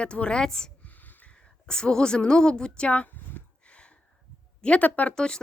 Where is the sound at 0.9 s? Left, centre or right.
Left.